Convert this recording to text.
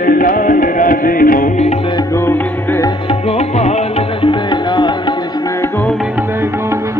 Lal Radhe Govind Govind Gopal Nand Lal Krishna Govind Govind.